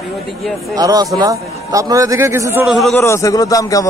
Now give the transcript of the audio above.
আরো আছে না? আপনার এদিকে কিছু ছোট ছোট গরু আছে, এগুলোর দাম কেমন?